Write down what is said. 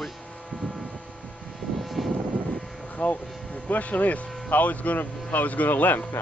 The question is how it's gonna land now.